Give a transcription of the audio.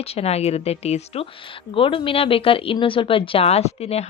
ಚೆನ್ನಾಗಿರುತ್ತೆ ಟೇಸ್ಟು. ಗೋಡಂಬಿನ ಬೇಕಾದ್ರೆ ಇನ್ನೂ ಸ್ವಲ್ಪ ಜಾಸ್ತಿನೇ.